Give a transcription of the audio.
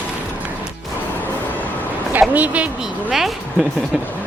อยากมี baby ไหม?